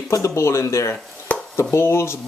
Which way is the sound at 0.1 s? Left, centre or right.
Left.